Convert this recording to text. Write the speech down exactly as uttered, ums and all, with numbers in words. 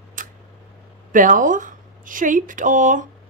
bell shaped or